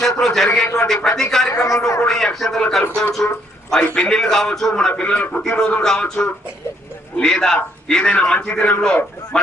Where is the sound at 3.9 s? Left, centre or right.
Centre.